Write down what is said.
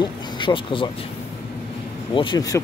Ну, что сказать. Очень все.